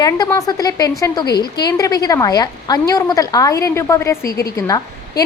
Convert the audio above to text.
2 മാസത്തിലെ പെൻഷൻ തുകയിൽ കേന്ദ്രവിഹിതമായ 500 മുതൽ 1000 രൂപ വരെ സ്വീകരിക്കുന്ന.